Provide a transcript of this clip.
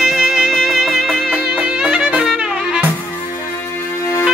(no speech)